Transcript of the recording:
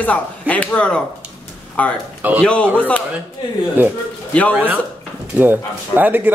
Out. Hey, for real though. All right. Yo, what's up? Yeah. Yo, what's up? Yeah. I had to get.